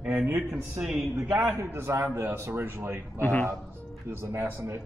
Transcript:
And you can see the guy who designed this originally is a NASA